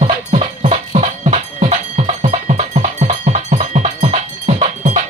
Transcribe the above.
(no speech)